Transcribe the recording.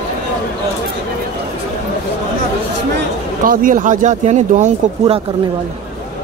काज़ी अल हाजात यानी दुआओं को पूरा करने वाले।